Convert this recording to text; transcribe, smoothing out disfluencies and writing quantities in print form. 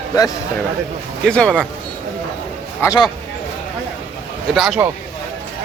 ব্যাস, কিছু হবে না। আসো, এটা আসো।